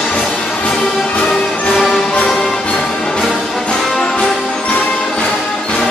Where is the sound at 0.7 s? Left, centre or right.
Centre.